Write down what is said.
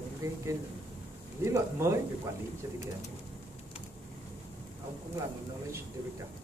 Những cái lý luận mới về quản lý cho thế kỷ 21. Ông cũng là một knowledge director.